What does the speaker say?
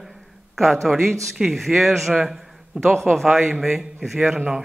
Katolickiej wierze dochowajmy wierności.